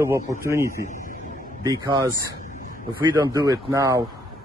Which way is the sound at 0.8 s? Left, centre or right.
Left.